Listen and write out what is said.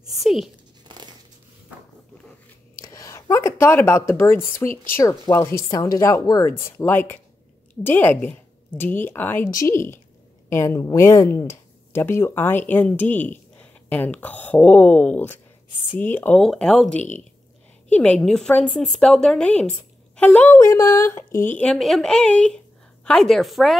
C. Rocket thought about the bird's sweet chirp while he sounded out words like dig, D-I-G, and wind, W-I-N-D, and cold, C-O-L-D. He made new friends and spelled their names. Hello, Emma, E-M-M-A. Hi there, Fred.